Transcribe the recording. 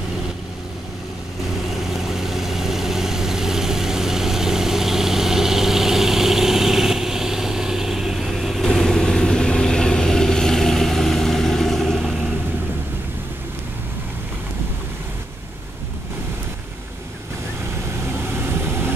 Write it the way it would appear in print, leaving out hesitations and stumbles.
(no speech)